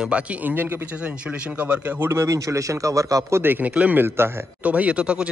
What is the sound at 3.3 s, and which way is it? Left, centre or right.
Speech, right.